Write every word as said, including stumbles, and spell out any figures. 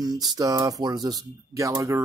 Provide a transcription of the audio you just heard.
Stuff. What is this? Gallagher.